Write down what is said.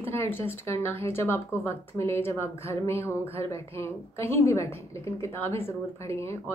तरह एडजस्ट करना है। जब आपको वक्त मिले, जब आप घर में हों, घर बैठे हैं, कहीं भी बैठे हैं, लेकिन किताबें ज़रूर पढ़िए। और।